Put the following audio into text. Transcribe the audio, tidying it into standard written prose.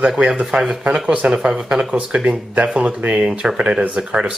Like we have the Five of Pentacles, and the Five of Pentacles could be definitely interpreted as a card of